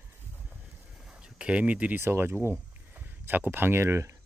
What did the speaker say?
저 개미들이 있어가지고 자꾸 방해를.